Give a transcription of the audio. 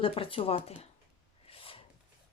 Буде працювати.